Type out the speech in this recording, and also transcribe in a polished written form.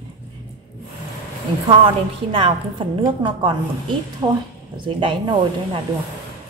Mình kho đến khi nào cái phần nước nó còn một ít thôi, ở dưới đáy nồi thôi là được.